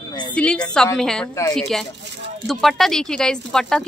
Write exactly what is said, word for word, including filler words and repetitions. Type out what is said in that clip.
Sleeve सब में है, ठीक है। दुपट्टा देखिएगा, इस दुपट्टा।